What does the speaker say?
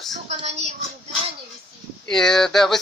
Только на ней вон дыра не висит. Да, вы.